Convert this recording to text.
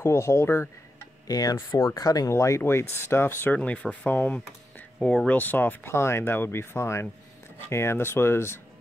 Cool holder, and for cutting lightweight stuff, certainly for foam or real soft pine, that would be fine. And this was